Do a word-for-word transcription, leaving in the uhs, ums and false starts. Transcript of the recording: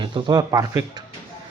তো তো পারফেক্ট।